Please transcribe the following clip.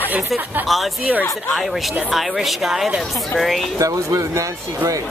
Is it Aussie or is it Irish? That Irish guy that's very... That was with Nancy Grace.